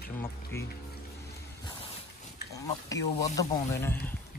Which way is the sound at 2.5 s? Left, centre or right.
Centre.